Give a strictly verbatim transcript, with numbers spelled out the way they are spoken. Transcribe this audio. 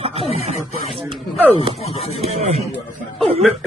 Oh. Oh.